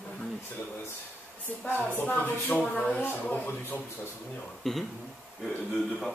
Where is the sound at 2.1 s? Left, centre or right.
Left.